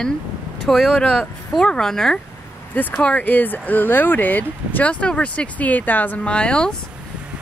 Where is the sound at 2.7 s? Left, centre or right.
Centre.